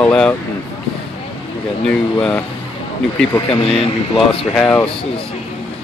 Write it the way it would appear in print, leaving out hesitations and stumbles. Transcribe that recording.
Out, and we got new people coming in who've lost their houses.